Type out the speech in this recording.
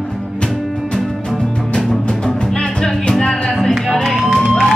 Nacho en guitarra, señores.